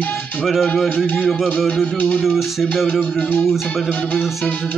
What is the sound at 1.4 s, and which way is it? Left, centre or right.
Music, left.